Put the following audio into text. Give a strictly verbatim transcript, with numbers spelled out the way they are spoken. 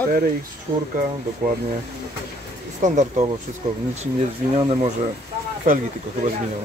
T R X cztery, dokładnie. Standardowo wszystko, nic nie zmienione, może felgi tylko chyba zmienione.